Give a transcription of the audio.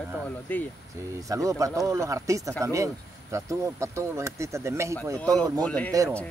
Todos los días. Sí, saludos para todos los artistas también. Saludos para todos los artistas de México y de todo el mundo entero.